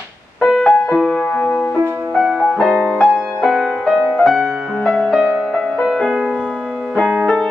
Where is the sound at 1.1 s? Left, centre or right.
Centre.